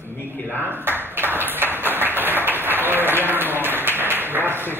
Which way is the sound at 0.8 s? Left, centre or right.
Right.